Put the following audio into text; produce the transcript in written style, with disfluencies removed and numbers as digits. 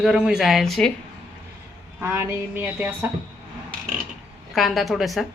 गरम होई जायला शे. आणि मी आता असा कांदा थोडासा.